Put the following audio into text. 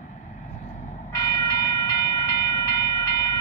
(no speech)